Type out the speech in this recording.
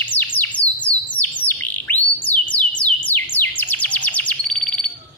(no speech)